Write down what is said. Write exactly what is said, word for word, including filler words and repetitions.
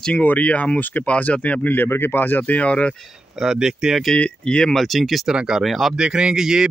Mulching हो रही है, हम उसके पास जाते हैं, अपनी लेबर के पास जाते हैं और देखते हैं कि ये मल्चिंग किस तरह कर रहे हैं। आप देख रहे हैं कि ये।